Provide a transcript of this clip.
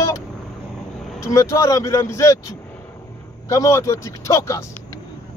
Tumetoa rambirambi zetu kama watu wa TikTokers.